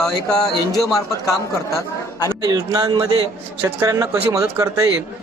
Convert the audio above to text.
एका NGO मार्फत काम करतात आणि योजनांमध्ये शेतकऱ्यांना कशी मदत करता येईल.